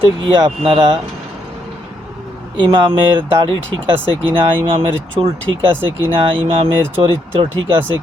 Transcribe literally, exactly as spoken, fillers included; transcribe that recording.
গিয়ে আপনারা ইমামের দাড়ি ঠিক আছে কিনা, ইমামের চুল ঠিক আছে কিনা, ইমামের চরিত্র ঠিক আছে।